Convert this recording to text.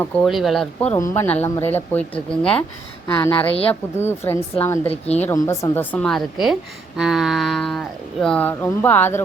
கோழி வளர்ப்பும் ரொம்ப நல்ல முறையில் போயிட்டுருக்குங்க. நிறையா புது ஃப்ரெண்ட்ஸ்லாம் வந்திருக்கீங்க, ரொம்ப சந்தோஷமாக இருக்குது. ரொம்ப ஆதரவு.